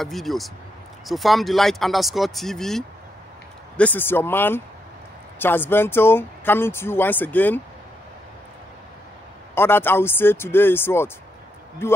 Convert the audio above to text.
Videos. So Farm Delight underscore TV. This is your man, Charles Bentil, coming to you once again. All that I will say today is what? Do